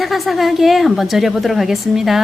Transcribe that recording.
아삭아삭하게 한번 절여보도록 하겠습니다.